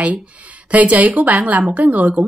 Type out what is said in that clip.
Thì chị của bạn là một cái người cũng